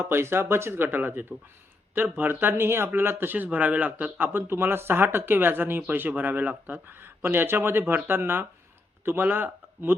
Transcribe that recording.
पैसा बचत गटाला देतो. तर भरतानाही आपल्याला तसेच भरावे लागतात. आपण तुम्हाला 6% व्याजानेही पैसे भरावे लागतात, पण याच्यामध्ये भरताना तुम्हाला.